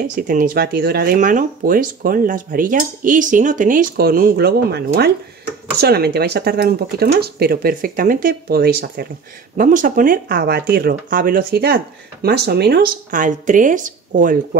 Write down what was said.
Si tenéis batidora de mano, pues con las varillas, y si no tenéis, con un globo manual. Solamente vais a tardar un poquito más, pero perfectamente podéis hacerlo. Vamos a poner a batirlo a velocidad más o menos al 3 o el 4.